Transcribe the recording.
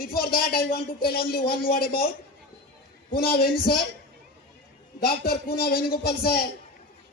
Before that, I want to tell only one word about Kuna Venu sir. Dr. Kuna Venugopal sir.